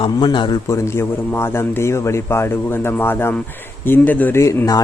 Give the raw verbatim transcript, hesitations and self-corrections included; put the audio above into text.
அம்மன் அருள் பொருந்திய ஒரு மாதம். தெய்வ வழிபாடு உகந்த மாதம். இந்ததொரு நாள்.